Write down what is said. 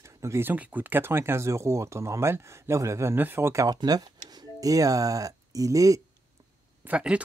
Donc l'édition qui coûte 95 € en temps normal. Là, vous l'avez à 9,49 €. Et il est... Enfin, j'ai